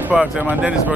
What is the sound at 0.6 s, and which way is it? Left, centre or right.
Speech, centre.